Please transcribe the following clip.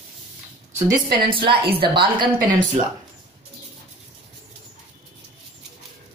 So this peninsula is the Balkan Peninsula.